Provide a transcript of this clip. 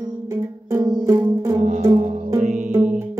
Holly.